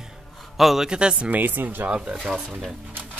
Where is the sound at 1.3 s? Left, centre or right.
Right.